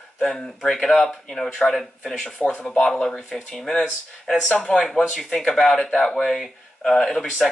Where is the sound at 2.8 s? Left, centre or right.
Centre.